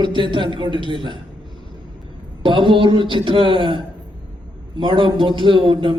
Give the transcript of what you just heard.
ಬರುತ್ತೆ ಅಂತ ಅಂದ್ಕೊಂಡಿರಲಿಲ್ಲ. ಬಾಬು ಅವರು ಚಿತ್ರ ಮಾಡೋ ಮೊದಲು ನಮ್ಮ.